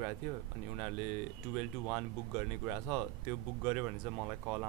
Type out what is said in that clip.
कुरा थियो। अनि उनीहरूले 12 to 1 book गर्ने कुरा छ। त्यो बुक गऱ्यो भने चाहिँ मलाई कल।